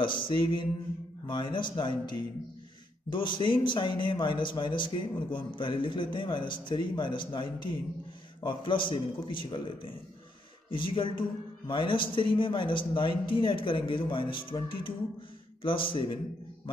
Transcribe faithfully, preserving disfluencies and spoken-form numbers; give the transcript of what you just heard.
Plus seven minus nineteen, दो same sign है minus minus के, उनको हम पहले लिख लेते हैं, minus three minus nineteen और प्लस सेवन को पीछे कर लेते हैं, is equal to minus three में minus nineteen add करेंगे तो minus twenty two plus seven।